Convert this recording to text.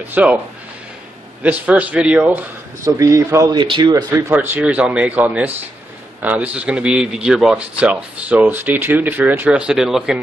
So this first video, this will be probably a 2 or 3 part series I'll make on this. This is going to be the gearbox itself. So stay tuned if you're interested in looking.